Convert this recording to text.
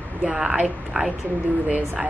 Yeah, I can do this.